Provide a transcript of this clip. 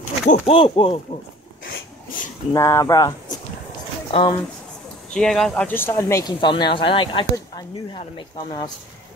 Whoa, whoa, whoa, whoa. Nah, bruh. So yeah, guys, I've just started making thumbnails. I knew how to make thumbnails.